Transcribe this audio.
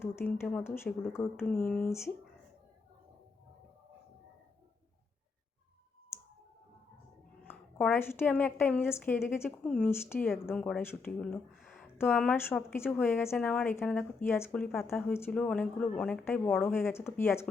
দু তিনটে মতো, সেগুলোকেও একটু নিয়ে নিয়েছি। কড়াইশুঁটি আমি একটা এমনি জাস্ট খেয়ে দেখেছি, খুব মিষ্টি একদম কড়াইশুঁটিগুলো। তো আমার সব কিছু হয়ে গেছে না। আমার এখানে দেখো পেঁয়াজকলি পাতা হয়েছিল অনেকগুলো, অনেকটাই বড় হয়ে গেছে, তো পেঁয়াজকলি।